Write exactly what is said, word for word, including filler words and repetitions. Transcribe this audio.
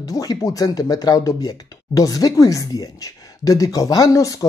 dwóch i pół centymetra od obiektu. Do zwykłych zdjęć dedykowano z